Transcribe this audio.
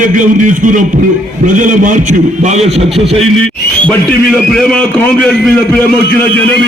కార్యక్రమం తీసుకున్న ప్రజల మార్చు బాగా సక్సెస్ అయింది. బట్టి మీద ప్రేమ, కాంగ్రెస్ మీద ప్రేమ వచ్చిన జనం.